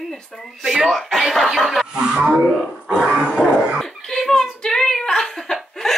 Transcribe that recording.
But you're keep on doing that.